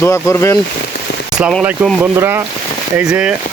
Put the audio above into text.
দোয়া করবেন। আসসালামু আলাইকুম বন্ধুরা, এই যে।